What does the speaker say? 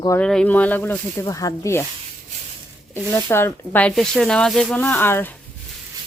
ঘরের এই ময়লাগুলো খেতে হবে হাত দিয়া, এগুলো তো আর বাইরে এসে নেওয়া যাবে না। আর।